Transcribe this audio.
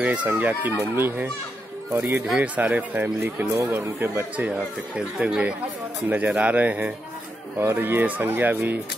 संज्ञा की मम्मी हैं और ये ढेर सारे फैमिली के लोग और उनके बच्चे यहाँ पे खेलते हुए नजर आ रहे हैं। और ये संज्ञा भी।